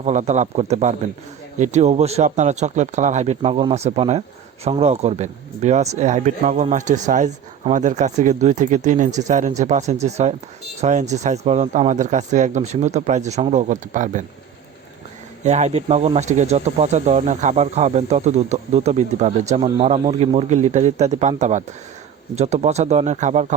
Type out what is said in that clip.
সফলতা লাভ করতে পারবেন। এটি অবশ্যই আপনারা chocolate colour hybrid মাগুর মাছের পোনা সংগ্রহ করবেন। ভিউয়ার্স, এই হাইব্রিড মাগুর মাছটির সাইজ আমাদের কাছ থেকে 2 থেকে 3 ইঞ্চি, 4 ইঞ্চি, 5 ইঞ্চি, 6 ইঞ্চি সাইজ পর্যন্ত আমাদের কাছ থেকে একদম সীমিত প্রাইসে সংগ্রহ করতে পারবেন। এই হাইব্রিড মাগুর মাছটিকে যত পচা ধরনের খাবার খাওয়াবেন তত দ্রুত দ্রুত বৃদ্ধি পাবে, যেমন মরা মুরগি, মুরগির লিটার ইত্যাদি, পান্তা ভাত। যত পচা ধরনের খাবার।